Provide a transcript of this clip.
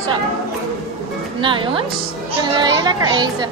Zo. Nou jongens, kunnen we hier lekker eten.